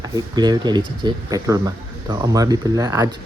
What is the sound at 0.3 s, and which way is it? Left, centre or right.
Speech, centre.